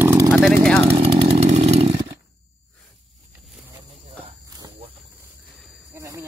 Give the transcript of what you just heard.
Pateni sik.